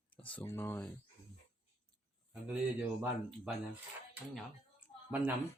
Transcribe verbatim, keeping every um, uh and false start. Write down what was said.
สูงน้อย สังกะรีอยู่บ้านบ้านหยัง มันหยัง บ้านหนำ